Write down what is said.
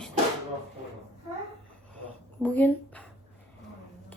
Bugün.